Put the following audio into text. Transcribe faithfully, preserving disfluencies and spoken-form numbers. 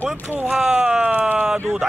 골프화도.